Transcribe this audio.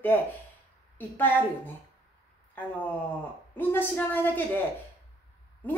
っていっぱいあるよね。みんな知らないだけで、皆